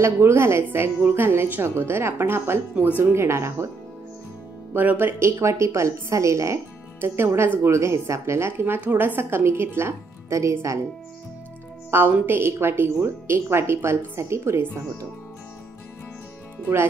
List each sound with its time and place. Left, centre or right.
0.0 s speech: right
0.7 s a woman's voice: right
4.7 s a woman's voice: right
5.2 s speech: right
7.7 s speech: right
10.3 s speech: right
11.9 s a woman's voice: right